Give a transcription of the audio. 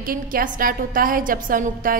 क्या स्टार्ट होता है? जब सन उगता है।